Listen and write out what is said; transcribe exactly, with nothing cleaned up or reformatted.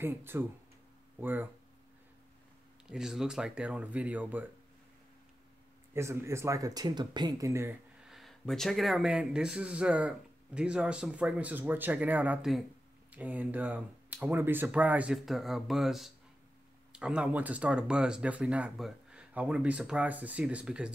Pink too. Well, it just looks like that on the video, but it's a, it's like a tint of pink in there. But check it out, man. This is uh, these are some fragrances worth checking out, I think. And um, I wouldn't be surprised if the uh, buzz. I'm not one to start a buzz, definitely not. But I wouldn't be surprised to see this because